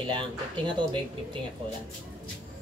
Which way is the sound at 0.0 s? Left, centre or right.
Centre.